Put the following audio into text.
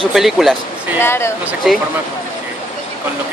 Sus películas. Claro. Sí, no se conforma con lo que.